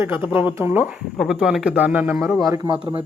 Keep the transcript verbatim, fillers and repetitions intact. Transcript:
గత ప్రభుత్వంలో ప్రభుత్వానికి ధాన్యాన్ని అమ్మారో వారికి మాత్రమే.